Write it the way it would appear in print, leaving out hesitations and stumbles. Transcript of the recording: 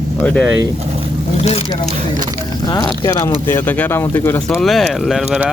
ওইটাই। আর কেরামতি, এত কেরামতি করে চলে লেরবেড়া।